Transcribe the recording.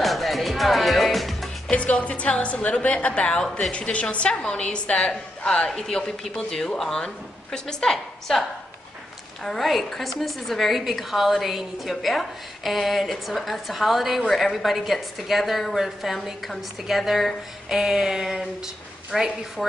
Hello, Betty. How are you? Is going to tell us a little bit about the traditional ceremonies that Ethiopian people do on Christmas Day. So. All right, Christmas is a very big holiday in Ethiopia, and it's a holiday where everybody gets together, where the family comes together, and right before